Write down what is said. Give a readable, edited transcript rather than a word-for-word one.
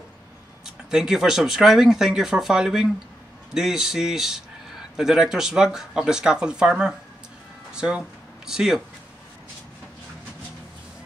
Thank you for subscribing. Thank you for following. This is the director's vlog of the Scaffold Farmer. So, see you.